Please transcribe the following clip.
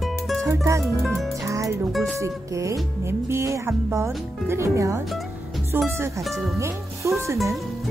설탕이 잘 녹을 수 있게 냄비에 한번 끓이면 소스 가츠동의 소스는